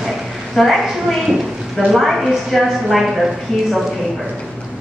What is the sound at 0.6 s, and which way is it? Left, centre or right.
A woman's voice, centre.